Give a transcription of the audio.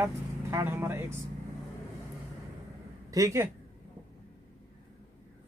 Third हमारा x, ठीक है।